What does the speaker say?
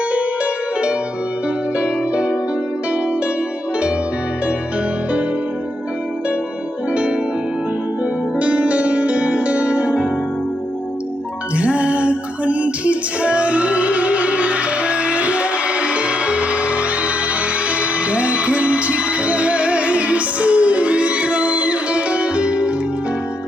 แด่คนที่ฉัน เคยรัก แด่คนที่เคยซื่อตรง